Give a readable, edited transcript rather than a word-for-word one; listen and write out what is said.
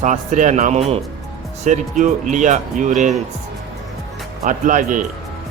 శాస్త్రీయ నామము సెర్క్యులియా యూరెన్స్. అట్లాగే.